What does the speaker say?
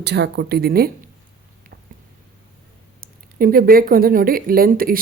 ಹಾಕ್ಕೊಟ್ಟಿದ್ದೀನಿ. ನಿಮಗೆ ಬೇಕು ಅಂದರೆ ನೋಡಿ, ಲೆಂತ್.